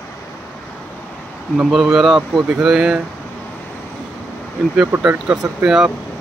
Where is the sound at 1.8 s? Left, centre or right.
Centre.